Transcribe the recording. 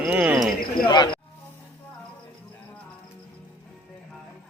ยอด